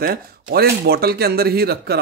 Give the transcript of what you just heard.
हैं और इस बॉटल के अंदर ही रखकर।